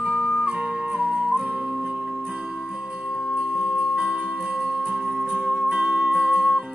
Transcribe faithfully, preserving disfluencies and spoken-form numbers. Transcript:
(no speech)